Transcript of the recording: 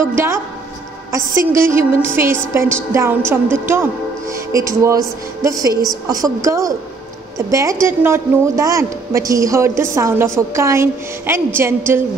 Looked up. A single human face bent down from the top. It was the face of a girl. The bear did not know that, but he heard the sound of her kind and gentle